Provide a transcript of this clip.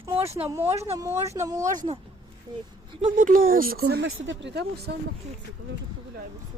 Можна, можна, можна, можна. Ні. Ну, будь ласка. Це ми сюди прийдемо в самому кінці, коли вже погуляємо.